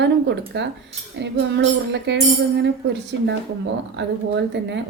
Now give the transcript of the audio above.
കൊടുക്കുക. ഇനിയിപ്പോൾ നമ്മൾ ഉരുളക്കിഴങ്ങൊക്കെ ഇങ്ങനെ പൊരിച്ചുണ്ടാക്കുമ്പോൾ അതുപോലെ തന്നെ.